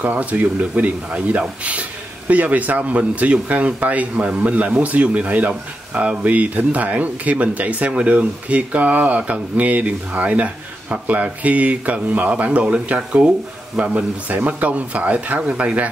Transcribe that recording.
Có sử dụng được với điện thoại di động. Lý do vì sao mình sử dụng khăn tay mà mình lại muốn sử dụng điện thoại di động? Vì thỉnh thoảng khi mình chạy xe ngoài đường, khi có cần nghe điện thoại nè, hoặc là khi cần mở bản đồ lên tra cứu và mình sẽ mất công phải tháo găng tay ra.